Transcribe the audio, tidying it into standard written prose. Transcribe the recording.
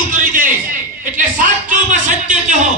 કરી દઈશ. એટલે સાચું માં સત્ય કહો.